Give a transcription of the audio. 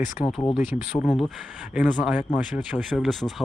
Eski motor olduğu için bir sorun olur. En azından ayak marşıyla çalıştırabilirsiniz.